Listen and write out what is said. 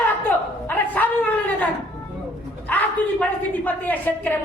लागतो. अरे स्वाभिमानाने जग. आज तुझी परिस्थिती फक्त या शेतकऱ्या.